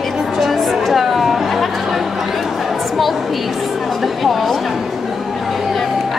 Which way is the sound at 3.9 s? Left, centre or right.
Centre.